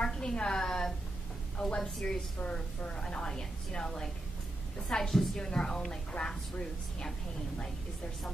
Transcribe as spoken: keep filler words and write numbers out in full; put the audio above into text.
Marketing a, a web series for, for an audience, you know, like, besides just doing our own like grassroots campaign, like, is there some